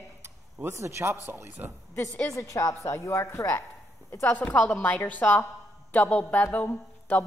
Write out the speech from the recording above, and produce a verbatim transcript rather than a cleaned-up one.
Well, this is a chop saw, Lisa. This is a chop saw, you are correct. It's also called a miter saw, double bevel, double.